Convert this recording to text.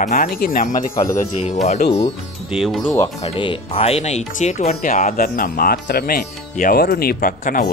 క్షణానికి నెమ్మది కలుగజేయవాడు దేవుడు ఒక్కడే. ఆయన ఇచ్చేటువంటి ఆదరణ మాత్రమే. ఎవరు నీ పక్కన